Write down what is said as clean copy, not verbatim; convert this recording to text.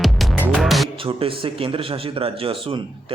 गोवा एक छोटेसे केंद्रशासित राज्य असून.